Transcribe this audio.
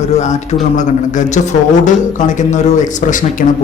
ഒരു ആറ്റിറ്റ്യൂഡ് നമ്മളെ കണ്ടിട്ടുണ്ട്. ഗജ ഫ്രോഡ് കാണിക്കുന്ന ഒരു എക്സ്പ്രഷനൊക്കെയാണ്.